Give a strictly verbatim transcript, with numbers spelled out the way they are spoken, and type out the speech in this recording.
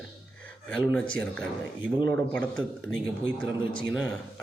வேலு நாச்சியார் இருக்காங்க. இவங்களோட படத்தை நீங்கள் போய் திறந்து வச்சிங்கன்னா.